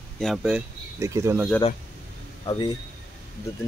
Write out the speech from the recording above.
यहाँ पे देखिए तो नज़ारा। अभी 2-3।